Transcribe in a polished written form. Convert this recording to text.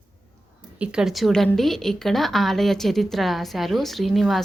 ఇక్కడ చూడండి, ఇక్కడ ఆలయ చరిత్ర రాశారు. శ్రీనివాస.